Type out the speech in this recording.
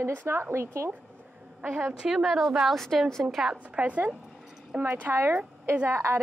It is not leaking. I have two metal valve stems and caps present, and my tire is at